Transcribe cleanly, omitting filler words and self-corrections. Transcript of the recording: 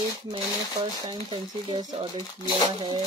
मैंने first time fancy dress order किया है।